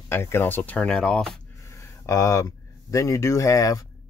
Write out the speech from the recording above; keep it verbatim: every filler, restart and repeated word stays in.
I can also turn that off. Um, then you do have